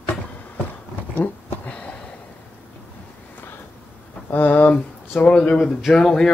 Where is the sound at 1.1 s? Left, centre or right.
Left.